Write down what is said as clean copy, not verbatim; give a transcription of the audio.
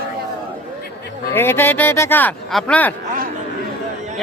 এটা এটা এটা কার? আপনার?